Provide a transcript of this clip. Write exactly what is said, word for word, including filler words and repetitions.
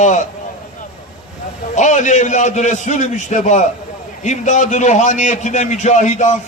Ali evladı Resulü Mücteba, imdadı ruhaniyetine mücahidan.